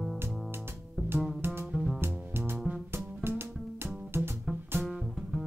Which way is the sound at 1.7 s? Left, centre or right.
Centre.